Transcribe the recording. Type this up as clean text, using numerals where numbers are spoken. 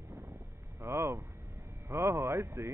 Oh, I see.